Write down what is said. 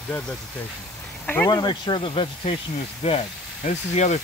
Dead vegetation. We want to make sure the vegetation is dead. And this is the other